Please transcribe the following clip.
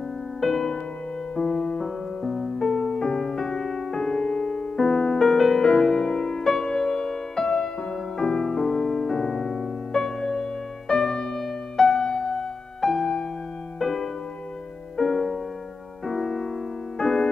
(no speech)